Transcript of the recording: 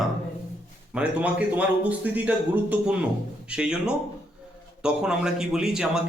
মানে তোমাকে, তোমার উপস্থিতিটা গুরুত্বপূর্ণ, সেই জন্য তখন আমরা কি বলি যে আমাকে।